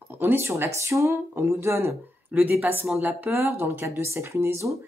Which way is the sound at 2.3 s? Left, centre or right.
Right.